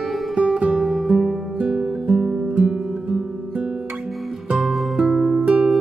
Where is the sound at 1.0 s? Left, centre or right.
Centre.